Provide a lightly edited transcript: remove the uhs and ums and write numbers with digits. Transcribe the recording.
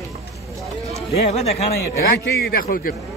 ଦେ, ଏବେ ଦେଖା ନାଇଁ ଏଟା। ଏଟା କି ଦେଖଉଛେ?